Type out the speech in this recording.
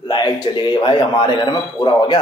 Light चली गई भाई हमारे घर में, पूरा हो गया।